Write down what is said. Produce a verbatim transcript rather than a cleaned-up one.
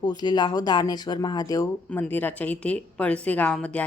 पोहोचलेलो आहोत दारणेश्वर महादेव मंदिराच्या इथे, पळसे गावामध्ये.